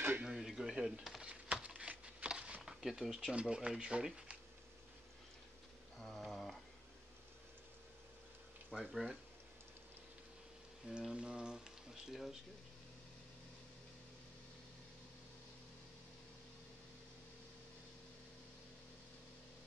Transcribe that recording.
Getting ready to go ahead and get those jumbo eggs ready. White bread. And let's see how this goes.